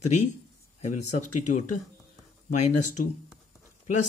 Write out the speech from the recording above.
3, I will substitute minus 2 plus.